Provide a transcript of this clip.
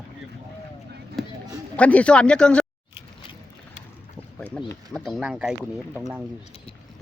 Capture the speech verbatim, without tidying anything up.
คนที่ซ้อมจะเกิง โอ้ยมันมันต้องนั่งไกลกูนี้มันต้องนั่งอยู่.